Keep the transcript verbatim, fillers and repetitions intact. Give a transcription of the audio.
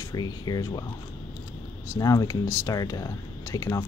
Free here as well. So now we can just start uh, taking off.